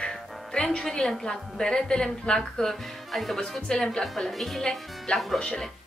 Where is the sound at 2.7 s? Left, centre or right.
Centre.